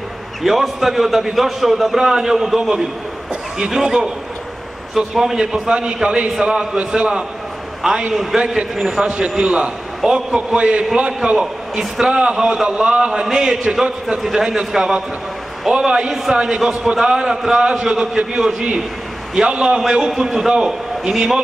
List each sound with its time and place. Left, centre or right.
0.4 s a man's voice: centre
16.6 s a man's voice: centre